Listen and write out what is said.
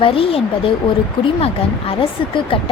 வரி என்பது ஒரு குடிமகன் அரசுக்கு கட்ட.